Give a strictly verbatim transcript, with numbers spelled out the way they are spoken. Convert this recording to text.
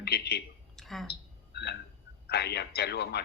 ที่สิบ ค่ะ ใครอยากจะร่วม